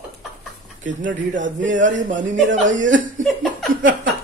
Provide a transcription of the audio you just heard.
कितना ढीठ आदमी है यार, ये मान ही नहीं रहा भाई ये।